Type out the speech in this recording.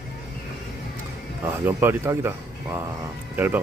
아, 면발이 딱이다. 와, 얇아.